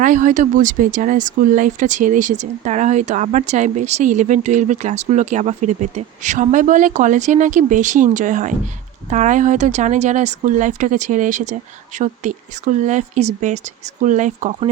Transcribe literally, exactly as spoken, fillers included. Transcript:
তারাই হয়তো বুঝবে যারা স্কুল লাইফটা ছেড়ে এসেছে, তারা হয়তো আবার চাইবে সেই ইলেভেন টুয়েলভের ক্লাসগুলোকে আবার ফিরে পেতে। সবাই বলে কলেজে নাকি বেশি এনজয় হয়, তারাই হয়তো জানে যারা স্কুল লাইফটাকে ছেড়ে এসেছে। সত্যি school life is best, school life কখনোই।